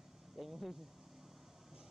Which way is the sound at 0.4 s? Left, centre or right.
Centre.